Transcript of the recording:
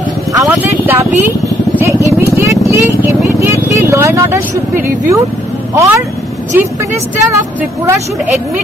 আমাদের দাবি যে immediately law and order should be reviewed or Chief Minister of Tripura should admit.